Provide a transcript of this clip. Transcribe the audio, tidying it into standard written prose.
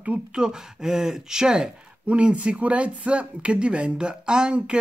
Soprattutto c'è un'insicurezza che diventa anche